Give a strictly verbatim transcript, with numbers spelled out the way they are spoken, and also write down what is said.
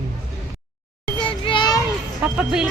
Papa bill.